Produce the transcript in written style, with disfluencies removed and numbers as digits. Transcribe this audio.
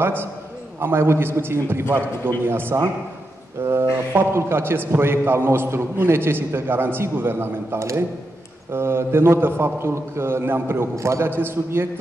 Am mai avut discuții în privat cu domnia sa. Faptul că acest proiect al nostru nu necesită garanții guvernamentale denotă faptul că ne-am preocupat de acest subiect.